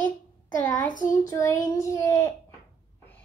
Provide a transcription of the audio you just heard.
Karachi.